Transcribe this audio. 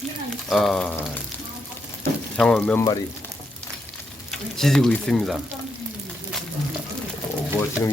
아, 장어 몇 마리 지지고 있습니다. 뭐 지금.